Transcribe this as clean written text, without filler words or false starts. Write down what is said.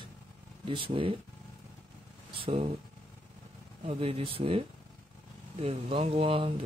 this way. So I'll do it this way. The long one, the